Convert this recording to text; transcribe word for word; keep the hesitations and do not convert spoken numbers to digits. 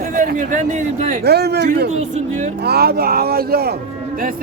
Vermiyor. Ben ne diyeyim dayı? Neyi vermiyor? Günü dolsun diyor. Abi alacağım. Destek.